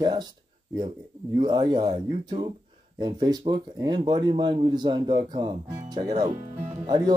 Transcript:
We have YouTube and Facebook and bodyandmindredesign.com. Check it out. Adios.